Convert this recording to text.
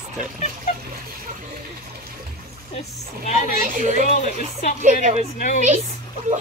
The splatter drool, it was something out of his nose.